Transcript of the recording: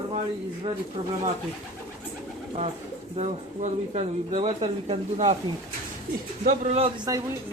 Normally it's very problematic, but what we can with the weather we can do nothing. Dobry lot is.